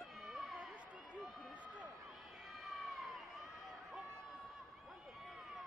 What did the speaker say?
Много е гадно, що ти обръща.